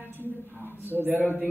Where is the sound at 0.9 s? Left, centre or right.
Right.